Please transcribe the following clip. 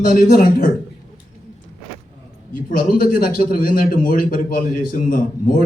నీకు అని అంటాడు. ఇప్పుడు అరుంధతి నక్షత్రం ఏంటంటే మోడీ పరిపాలన చేసిన మోడీ.